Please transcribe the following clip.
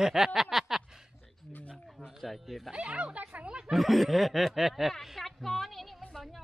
ចែកគេដាក់ អីអោដាក់ខាងលិចកាច់កនេះនេះមិនបើខ្ញុំ។